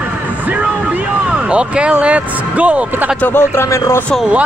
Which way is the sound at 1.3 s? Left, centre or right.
Right.